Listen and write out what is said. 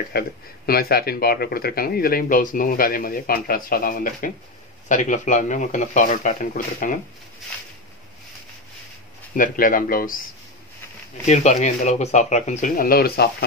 இருக்காது. இந்த மாதிரி சாட்டின் பார்டர் கொடுத்துருக்காங்க. இதுலேயும் ப்ளவுஸ் வந்து உங்களுக்கு அதே மாதிரியே கான்ட்ராஸ்டாக தான் வந்திருக்கு. சாரிக்குள்ள ஃபுல்லாகவே உங்களுக்கு அந்த ஃப்ளாரல் பேட்டர்ன் கொடுத்துருக்காங்க. இந்த இருக்குல்ல தான் ப்ளவுஸ். மெட்டீரியல் பாருங்கள் எந்த அளவுக்கு சாஃப்டாக இருக்குன்னு சொல்லி நல்ல ஒரு சாஃப்டான.